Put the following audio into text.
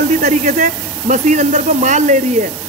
तरीके से मशीन अंदर को माल ले रही है।